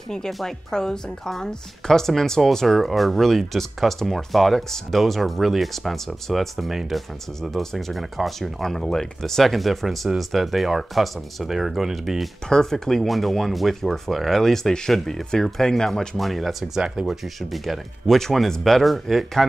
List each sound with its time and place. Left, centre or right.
0.3 s speech: centre
12.4 s speech: centre
16.7 s speech: centre
17.0 s speech: centre